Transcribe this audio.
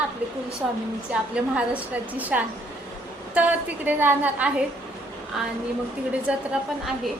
आपले कुलस्वामिनीची, आपल्या महाराष्ट्राची शान. तर तिकडे जाणार आहेत आणि मग तिकडे जत्रा पण आहे.